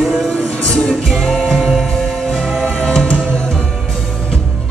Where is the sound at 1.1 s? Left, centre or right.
Centre.